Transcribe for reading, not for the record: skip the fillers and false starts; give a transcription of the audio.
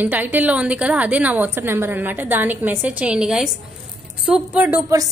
టైటిల్లో ఉంది కదా, అదే నా వాట్సాప్ నెంబర్ అనమాట. దానికి మెసేజ్ చేయండి guys. Super duper.